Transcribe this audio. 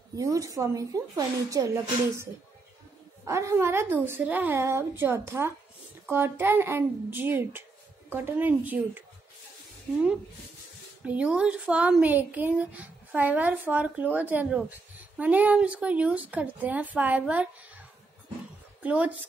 Use for making furniture, लकड़ी से। और हमारा दूसरा है अब चौथा, cotton and jute. Cotton and jute use for making fibre for clothes and ropes. माने हम इसको यूज करते हैं फाइबर क्लोथ्स।